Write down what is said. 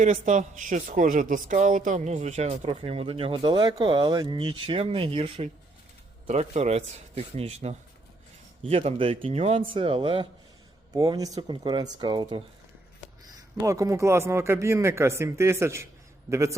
400, щось схоже до скаута. Ну, звичайно, трохи йому до нього далеко, але нічим не гірший тракторець технічно. Є там деякі нюанси, але повністю конкурент скауту. Ну, а кому класного кабінника, 7900.